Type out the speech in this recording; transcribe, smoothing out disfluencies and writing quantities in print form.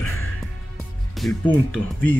Il punto vi